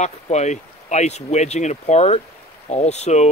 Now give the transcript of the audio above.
By ice wedging it apart. Also,